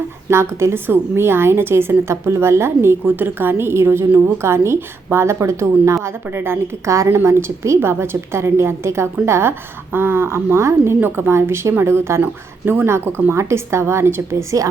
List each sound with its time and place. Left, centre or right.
0.3 s a woman's voice: right